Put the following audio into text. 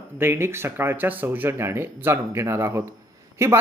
दैनिक सकाळच्या सौजन्याने जाणून घेणार आहोत. ही.